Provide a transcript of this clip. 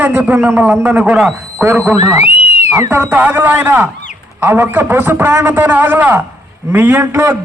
అని చెప్పి మిమ్మల్ని అందరినీ కూడా కోరుకుంటున్నా. అంతటితో ఆగలా ఆయన, ఆ ఒక్క బస్సు ప్రయాణంతోనే ఆగలా. మీ ఇంట్లో.